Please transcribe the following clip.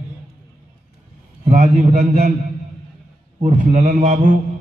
राजीव रंजन उर्फ ललन बाबू।